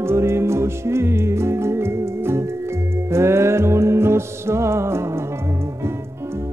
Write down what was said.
Vedimmo 'o cielo e nun 'o ssaje.